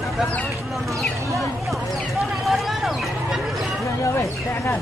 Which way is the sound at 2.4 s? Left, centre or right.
Centre.